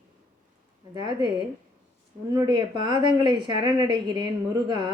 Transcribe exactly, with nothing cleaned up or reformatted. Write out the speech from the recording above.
அதாவது உன்னுடைய பாதங்களை சரணடைகிறேன் முருகா.